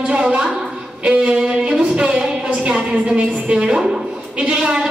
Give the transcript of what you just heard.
Olan Yunus Bey'e hoş geldiniz demek istiyorum. Müdür